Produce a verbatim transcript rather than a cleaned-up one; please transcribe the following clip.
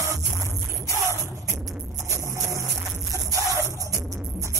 (no speech)